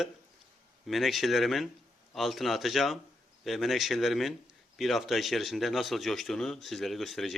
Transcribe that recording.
Menekşelerimin altına atacağım ve menekşelerimin bir hafta içerisinde nasıl coştuğunu sizlere göstereceğim.